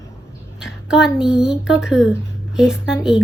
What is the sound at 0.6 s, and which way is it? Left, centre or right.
A woman's voice, centre.